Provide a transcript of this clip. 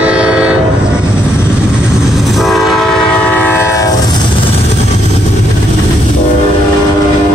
(no speech)